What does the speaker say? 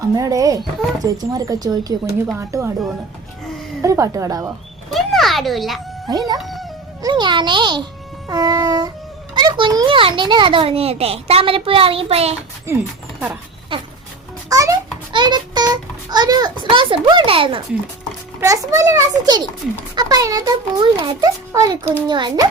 അമ്മയോടേ ചേച്ചിമാരൊക്കെ ചോദിക്കുവോ കുഞ്ഞു പാട്ട് പാടുവോന്ന്. ഒരു പാട്ട് പാടാവോ? ഇന്ന് പാടൂല. അതിനാ? ഇന്ന് ഞാനേ ഒരു കുഞ്ഞു വണ്ടിന്റെ കഥ പറഞ്ഞു കേട്ടെ. താമരപ്പൂ ഇറങ്ങിപ്പോയേ. പറ. ഒരിടത്ത് ഒരു റോസ് പൂ ഉണ്ടായിരുന്നു. റോസ് പോലെ റോസ് ചെടി. അപ്പൊ അതിനകത്ത് പൂവിനകത്ത് ഒരു കുഞ്ഞു വണ്ട്.